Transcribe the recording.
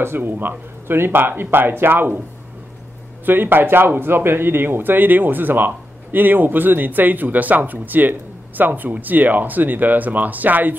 是5嘛，所以你把100加5，所以100加5之后变成105，这105是什么？105不是你这一组的上主界哦，是你的什么下一组。